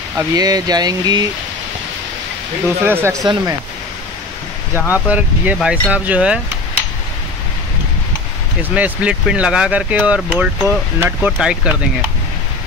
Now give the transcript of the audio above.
अब ये जाएंगी दूसरे सेक्शन में, जहाँ पर ये भाई साहब जो है इसमें स्प्लिट पिन लगा करके और बोल्ट को, नट को टाइट कर देंगे।